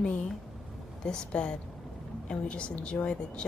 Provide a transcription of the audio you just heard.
Me, this bed, and we just enjoy the